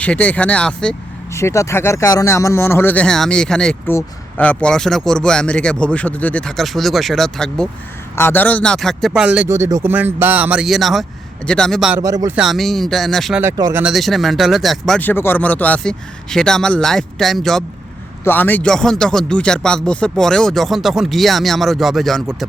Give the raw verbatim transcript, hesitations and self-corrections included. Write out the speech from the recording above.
সেটা এখানে আছে। সেটা থাকার কারণে আমার মনে হলো যে হ্যাঁ, আমি এখানে একটু পড়াশোনা করব, আমেরিকায় ভবিষ্যতে যদি থাকার সুযোগ হয় সেটা থাকবো। আদারওয়াইজ না থাকতে পারলে, যদি ডকুমেন্ট বা আমার ইয়ে না হয়, যেটা আমি বারবার বলছি, আমি ইন্টারন্যাশনাল একটা অর্গানাইজেশনে mental health expert হিসেবে কর্মরত আছি, সেটা আমার life time job. তো আমি যখন তখন দুই চার পাঁচ বছর পরেও যখন তখন গিয়ে আমি আমার ওই জবে জয়েন করতে।